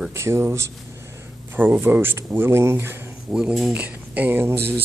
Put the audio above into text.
Kills, Provost Willinghams.